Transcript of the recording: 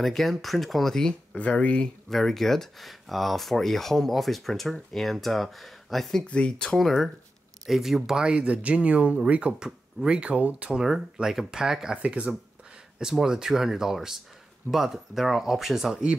And again, print quality, very, very good for a home office printer. And I think the toner, if you buy the genuine Ricoh toner, like a pack, I think it's more than $200. But there are options on eBay.